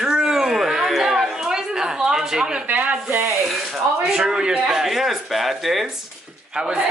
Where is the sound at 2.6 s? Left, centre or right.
Right.